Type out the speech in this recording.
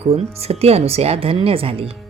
सती अनुसया धन्य झाली.